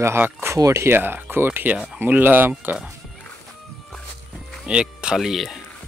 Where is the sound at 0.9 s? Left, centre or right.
Right.